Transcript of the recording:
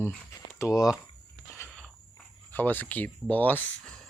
ตัว คาวาซากิบอส